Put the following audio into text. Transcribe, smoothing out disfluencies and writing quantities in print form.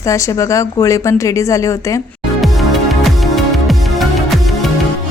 तर असे बघा गोळे पण रेडी झाले होते.